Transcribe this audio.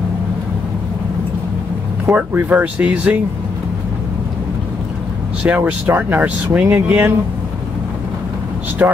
Port reverse easy. See how we're starting our swing again? Start.